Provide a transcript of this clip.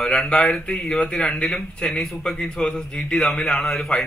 2022 Chennai Super Kings versus GT തമ്മിലാണ് അതിൽ final.